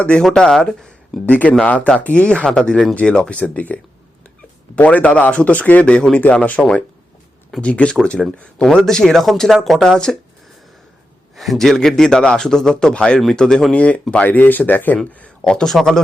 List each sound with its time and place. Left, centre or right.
0.2 s speech: centre
1.3 s speech: left
2.9 s speech: left
5.8 s speech: centre
6.1 s speech: left
8.2 s speech: centre
11.3 s a man's voice: centre
13.7 s speech: left
14.3 s speech: left
15.4 s a man's voice: centre